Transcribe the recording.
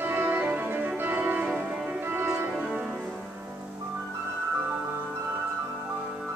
(no speech)